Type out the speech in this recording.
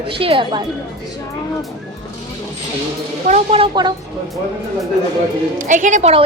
সে ব্যাপার। পড়াও পড়াও পড়াও, এখানে পড়াও।